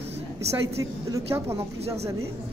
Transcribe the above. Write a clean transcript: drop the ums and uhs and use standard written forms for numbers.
Et ça a été le cas pendant plusieurs années.